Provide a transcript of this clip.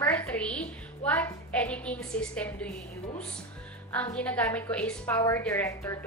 Number 3, what editing system do you use? Ang ginagamit ko is PowerDirector.